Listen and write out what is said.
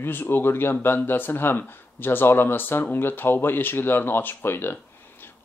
Yuz o'girgan bandasini ham jazolamasdan unga tavba eshiklarini ochib qo'ydi.